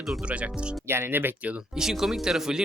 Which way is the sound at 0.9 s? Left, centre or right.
Right.